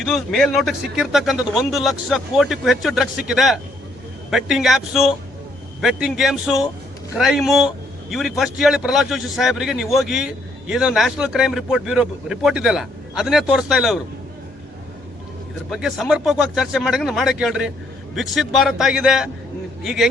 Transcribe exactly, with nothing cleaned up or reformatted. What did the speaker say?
ಇದು ಮೇಲ್ನೋಟಕ್ಕೆ ಸಿಕ್ಕಿರ್ತಕ್ಕಂಥದ್ದು ಒಂದು ಲಕ್ಷ ಕೋಟಿಗೂ ಹೆಚ್ಚು ಡ್ರಗ್ಸ್ ಸಿಕ್ಕಿದೆ. Betting apps, betting games, crime. ಇವ್ರಿಗೆ ಫಸ್ಟ್ ಹೇಳಿ ಪ್ರಹ್ಲಾದ್ ಜೋಶಿ ಸಾಹೇಬರಿಗೆ, ನೀವು ಹೋಗಿ ಏನೋ National Crime Report Bureau report ಇದೆಯಲ್ಲ, ಅದನ್ನೇ ತೋರಿಸ್ತಾ ಇಲ್ಲ ಅವರು. ಇದ್ರ ಬಗ್ಗೆ ಸಮರ್ಪಕವಾಗಿ ಚರ್ಚೆ ಮಾಡಕ್ಕೆ ಮಾಡಕ್ಕೆ ಹೇಳ್ರಿ. ವಿಕಸಿತ್ ಭಾರತ್ ಆಗಿದೆ ಈಗ.